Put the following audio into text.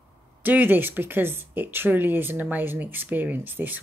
Do this because it truly is an amazing experience, this